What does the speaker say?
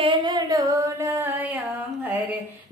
डोलायां हरे।